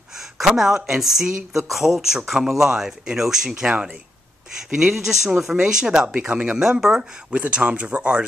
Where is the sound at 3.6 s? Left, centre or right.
Centre.